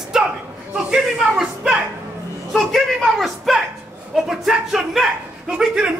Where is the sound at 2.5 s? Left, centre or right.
Centre.